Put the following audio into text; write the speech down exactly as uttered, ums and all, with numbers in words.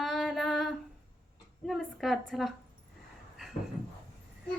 नमस्कार, चला.